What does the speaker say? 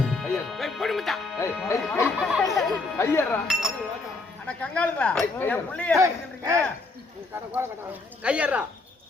கையேறா. போடு மச்சான். ஏய், கையேறா. அட கங்காளுங்களா, என் புள்ளைய கையேறா.